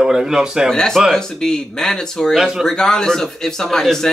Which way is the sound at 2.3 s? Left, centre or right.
Centre.